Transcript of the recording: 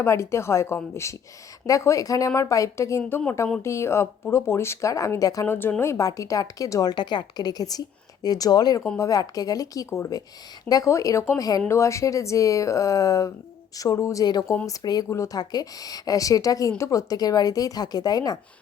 বাড়িতে হয় কম বেশি। দেখো এখানে আমার পাইপটা কিন্তু মোটামুটি পুরো পরিষ্কার। আমি দেখানোর জন্য এই বাটিটা আটকে জলটাকে আটকে রেখেছি, যে জল এরকমভাবে আটকে গেলে কি করবে। দেখো এরকম হ্যান্ড ওয়াশের যে সরু যে এরকম স্প্রেগুলো থাকে সেটা কিন্তু প্রত্যেকের বাড়িতেই থাকে, তাই না?